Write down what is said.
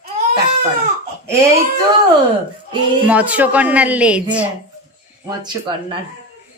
Pack করা। এই তো, মৎস্যকন্যার লেজ। হ্যাঁ, মৎস্যকন্যার।